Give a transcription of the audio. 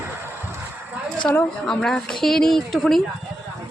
চলো আমরা খেয়ে নিই একটুখানি।